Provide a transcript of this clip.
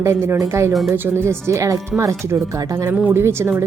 എന്തിനോടും കയ്യിലോണ്ട് വെച്ചൊന്ന് ജസ്റ്റ് ഇളക്കി മറിച്ചിട്ട് കൊടുക്കുക കേട്ടോ. അങ്ങനെ മൂടി വെച്ച് നമ്മൾ.